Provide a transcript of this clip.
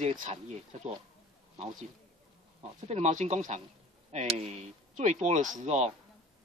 这个产业叫做毛巾，哦，这边的毛巾工厂，最多的时候。